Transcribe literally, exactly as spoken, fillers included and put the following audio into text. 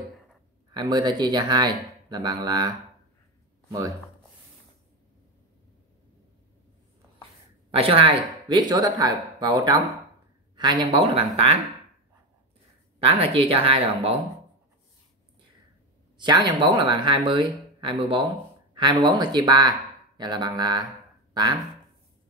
hai mươi ta chia cho hai là bằng là mười. Bài số hai, viết số tích hợp vào ô trống. hai nhân bốn là bằng tám. tám là chia cho hai là bằng bốn. sáu nhân bốn là bằng hai mươi, hai mươi bốn. hai mươi bốn là chia ba là bằng là tám.